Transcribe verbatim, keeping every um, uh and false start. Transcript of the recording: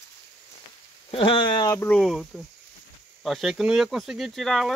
Ah, bruta. Achei que não ia conseguir tirar ela.